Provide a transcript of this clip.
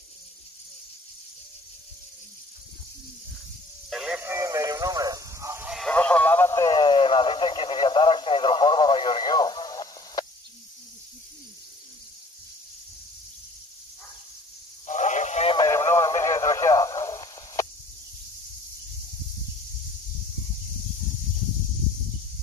Ελήφθη, μεριμνούμε. Μήπως προλάβατε να δείτε και τη διατάραξη στην Υδροφόρο Παπαγεωργιού; Ελήφθη, μεριμνούμε εμείς για την τροχιά.